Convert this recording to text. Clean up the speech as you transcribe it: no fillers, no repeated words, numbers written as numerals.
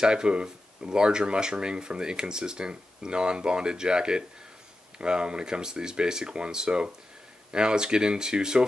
Type of larger mushrooming from the inconsistent non-bonded jacket when it comes to these basic ones. So now let's get into, so